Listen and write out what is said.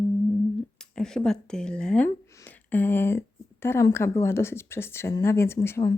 Chyba tyle. Ta ramka była dosyć przestrzenna, więc musiałam